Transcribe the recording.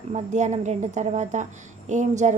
మధ్యాహ్నం 2 తర్వాత ఏం జరుగుతుందో.